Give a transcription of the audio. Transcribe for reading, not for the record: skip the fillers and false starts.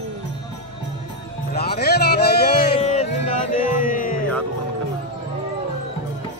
Radhe Radhe. Radhe.